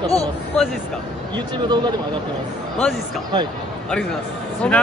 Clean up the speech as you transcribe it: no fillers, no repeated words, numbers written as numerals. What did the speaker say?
お、マジっすか。 YouTube 動画でも上がってます。マジっすか。はい。ありがとうございます。ちな